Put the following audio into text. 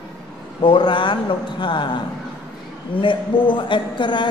បុរាណលោកថា អ្នកបួសឥតក្រែ។